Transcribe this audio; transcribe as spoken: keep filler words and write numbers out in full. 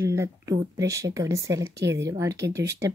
Tooth ബ്രഷൊക്കെ അവർ select ചെയ്ത് തരും. അവർക്ക് ഏറ്റവും ഇഷ്ടപ്പെട്ട.